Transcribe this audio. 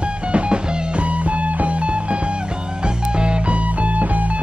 (no speech)